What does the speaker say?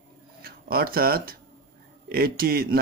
অর্থাৎ 89।